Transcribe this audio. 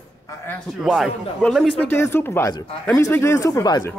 I asked you. Why? Well, let me speak to his supervisor. Let me speak to his supervisor.